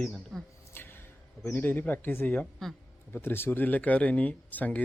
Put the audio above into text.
ചെയ്യുന്നുണ്ട്. അപ്പോൾ ഇനി ഡെയിലി പ്രാക്ടീസ് ചെയ്യാം. അപ്പോൾ തൃശ്ശൂർ ജില്ലക്കാർ ഇനി സംഗീത.